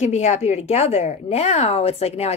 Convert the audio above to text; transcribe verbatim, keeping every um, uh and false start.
Can be happier together. Now it's like, now I